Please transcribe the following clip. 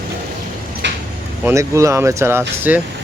অনেকগুলো আমের চারা আসছে।